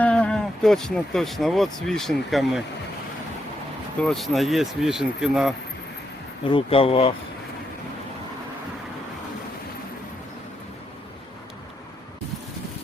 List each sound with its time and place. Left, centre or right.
0.0 s speech: centre
4.0 s speech: centre
6.5 s speech: left